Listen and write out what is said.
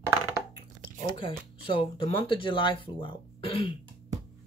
Okay, so the month of July flew out.